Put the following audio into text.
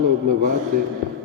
Обмивати.